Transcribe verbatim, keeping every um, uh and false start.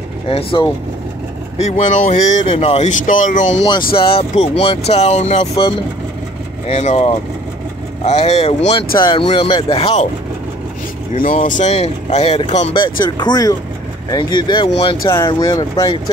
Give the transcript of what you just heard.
And so he went on ahead and uh, he started on one side, put one tire on there for me. And uh, I had one tire rim at the house. You know what I'm saying? I had to come back to the crib and get that one tire rim and bring it to